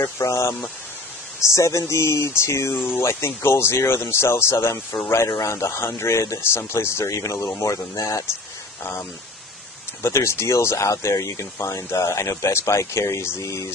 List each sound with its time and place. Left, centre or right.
0.0 s a man's voice: left
5.1 s a man's voice: left
10.0 s a man's voice: left